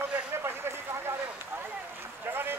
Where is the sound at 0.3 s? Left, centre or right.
Right.